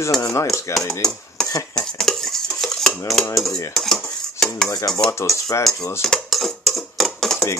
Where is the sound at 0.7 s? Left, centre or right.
Left.